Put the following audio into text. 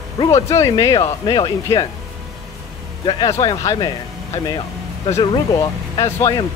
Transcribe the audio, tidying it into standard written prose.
如果这里没有影片，SYM 还没有。但是如果 SYM。